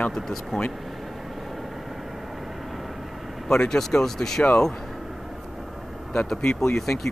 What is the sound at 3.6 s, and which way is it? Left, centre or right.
Speech, centre.